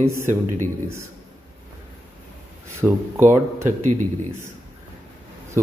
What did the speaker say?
Is 70 degrees. So cot 30 degrees. So